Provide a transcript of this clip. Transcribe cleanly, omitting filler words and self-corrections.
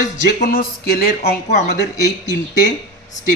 যে কোনো স্কেলের অঙ্ক আমাদের এই তিনটে স্টেপ।